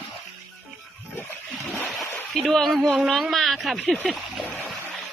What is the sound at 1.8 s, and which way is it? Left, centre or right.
Splash, centre.